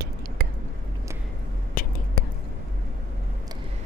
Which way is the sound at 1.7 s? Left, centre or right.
Left.